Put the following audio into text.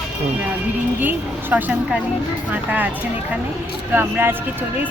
ভিরিঙ্গি শ্মশানকালী মাতা আছেন এখানে। তো আমরা আজকে চলে।